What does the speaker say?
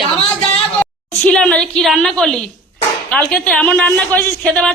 ছিলাম না যে কি রান্না করলি, কালকে তো এমন রান্না করেছিস খেতে।